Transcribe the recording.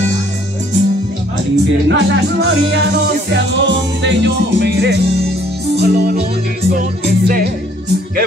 Al infierno, a la gloria, no sé a dónde yo me iré. Solo lo único que sé, que